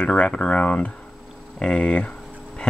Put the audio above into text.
To wrap it around a